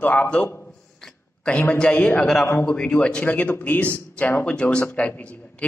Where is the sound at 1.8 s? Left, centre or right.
Left.